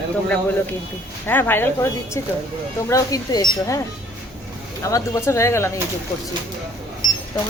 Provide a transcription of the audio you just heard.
তোমরা বলো কিন্তু। হ্যাঁ, ভাইরাল করে দিচ্ছি তো, তোমরাও কিন্তু এসো। হ্যাঁ, আমার 2 বছর হয়ে গেল আমি ইউটিউব করছি। তোমরা।